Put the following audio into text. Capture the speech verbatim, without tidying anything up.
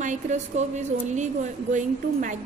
Microscope is only go- going to